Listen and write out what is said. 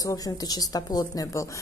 В общем-то, чистоплотный был.